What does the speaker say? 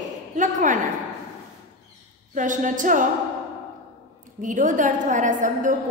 લખવાના. પ્રશ્ન 6, વિરોધ અર્થવાળા શબ્દો.